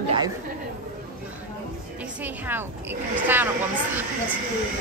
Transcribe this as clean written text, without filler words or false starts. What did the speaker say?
You see how it goes down at one side.